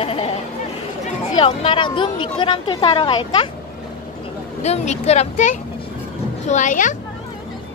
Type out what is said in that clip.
지우 엄마랑 눈 미끄럼틀 타러 갈까? 눈 미끄럼틀? 좋아요?